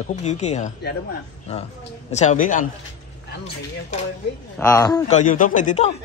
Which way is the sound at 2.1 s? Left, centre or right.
Centre.